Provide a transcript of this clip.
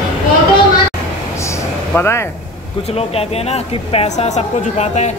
पता है कुछ लोग कहते हैं ना कि पैसा सबको झुकाता है।